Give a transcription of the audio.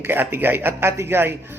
Kay Ate Guy. At Ate Guy,